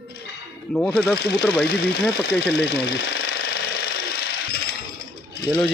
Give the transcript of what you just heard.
9 से 10 कबूतर भाई जी बीच में पक्के छल्ले के हैं जी। ये लो जी।